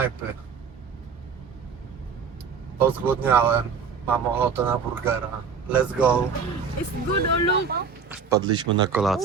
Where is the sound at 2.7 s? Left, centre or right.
Centre.